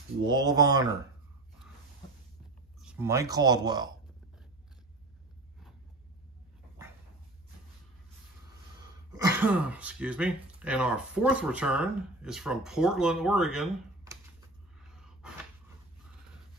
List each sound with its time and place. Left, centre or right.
0.3 s speech: centre
2.8 s speech: centre
9.1 s speech: centre
14.8 s a sound: centre